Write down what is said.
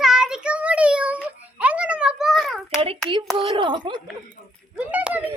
சாதிக்க முடியும். எங்க நம்ம போறோம்? கடைக்கு போறோம்.